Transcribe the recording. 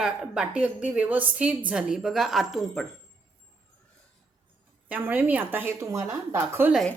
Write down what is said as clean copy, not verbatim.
बाटी अगदी व्यवस्थित झाली बघा आतून पण. त्यामुळे मी आता हे तुम्हाला दाखवलं आहे.